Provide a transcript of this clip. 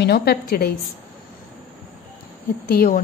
Aminopeptidase.